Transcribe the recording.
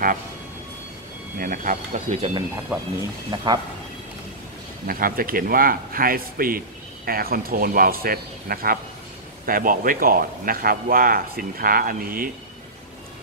ครับ เนี่ยนะครับก็คือจะเป็นแพ็คแบบนี้นะครับ จะเขียนว่า High Speed Air Control Valve Set นะครับ แต่บอกไว้ก่อนนะครับว่าสินค้าอันนี้